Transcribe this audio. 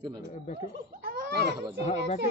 ବ୍ୟାଙ୍କେ। ହଁ, ବ୍ୟାଙ୍କେ।